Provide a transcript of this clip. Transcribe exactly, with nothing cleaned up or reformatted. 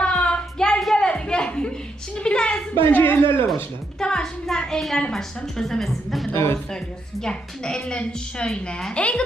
Gel gel hadi gel. Şimdi bir tanesi buraya. Bence ellerle başla. Tamam, şimdi sen ellerle başlayalım. Çözemesin değil mi? Doğru Evet. söylüyorsun. Gel. Şimdi ellerini şöyle. En.